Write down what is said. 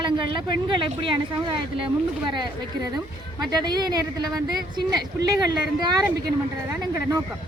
காலங்களில் பெண்களை எப்படியான சமுதாயத்தில் முன்னுக்கு வர வைக்கிறதும், மற்றது இதே நேரத்தில் வந்து சின்ன பிள்ளைகள்ல இருந்து ஆரம்பிக்கணுமன்றதுதான் எங்களோட நோக்கம்.